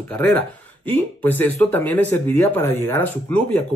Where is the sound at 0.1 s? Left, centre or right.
Centre.